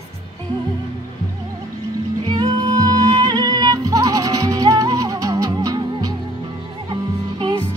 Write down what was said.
Thing you ever learn is.